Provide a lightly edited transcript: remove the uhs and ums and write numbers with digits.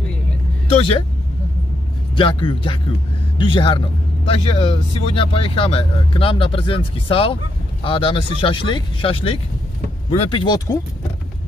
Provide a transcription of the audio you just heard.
Тоже? Дякую, дякую. Дуже гарно. Takže сегодня поехали k nám na prezidentský sál a dáme si šašlík, šašlík. Budeme pít vodku.